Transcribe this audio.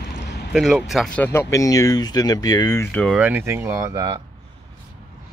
Been looked after, not been used and abused or anything like that.